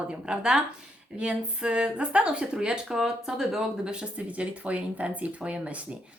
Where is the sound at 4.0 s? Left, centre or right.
Right.